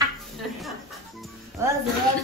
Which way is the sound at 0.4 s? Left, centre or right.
Centre.